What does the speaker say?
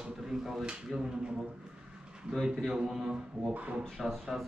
Hotărâre în cauză civilă numărul 2318866.